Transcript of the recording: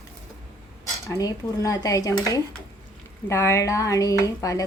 आणि पूर्ण आता याच्यामध्ये डाळला आणि पालक.